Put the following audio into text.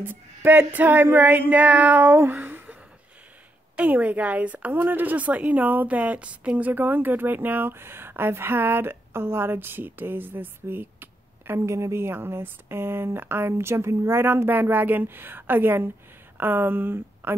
It's bedtime right now. Anyway, guys, I wanted to just let you know that things are going good right now. I've had a lot of cheat days this week, I'm gonna be honest, and I'm jumping right on the bandwagon again. I'm